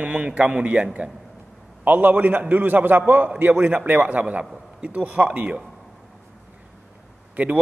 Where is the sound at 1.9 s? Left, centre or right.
Right.